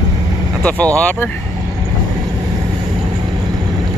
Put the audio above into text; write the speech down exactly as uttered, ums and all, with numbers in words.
That's a full hopper.